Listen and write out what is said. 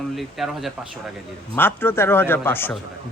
Only 13,500 টাকা দিয়ে দিচ্ছি। মাত্র 13,500। 13,500 টাকা।